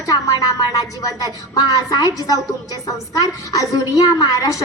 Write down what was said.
मनामनात जिवंत आहेत. महासाहेब जिजाऊ, तुमचे संस्कार अजूनही या महाराष्ट्र.